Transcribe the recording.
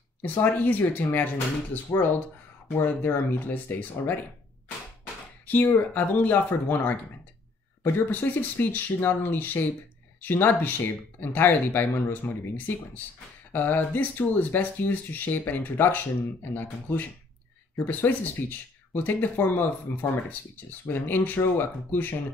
It's a lot easier to imagine a meatless world where there are meatless days already. Here, I've only offered one argument, but your persuasive speech should not be shaped entirely by Monroe's motivating sequence. This tool is best used to shape an introduction and a conclusion. Your persuasive speech will take the form of informative speeches, with an intro, a conclusion,